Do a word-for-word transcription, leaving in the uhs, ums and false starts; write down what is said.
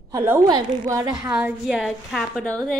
Hello everyone, how your capital.